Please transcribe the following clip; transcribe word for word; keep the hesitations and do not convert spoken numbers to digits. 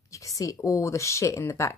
You can see all the shit in the back.